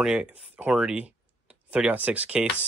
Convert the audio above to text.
Hornady 30-06 case.